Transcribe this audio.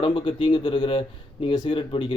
உடம்புக்கு தீங்கு தருகிற நீங்கள் சிகரெட் பிடிக்கிறீங்க.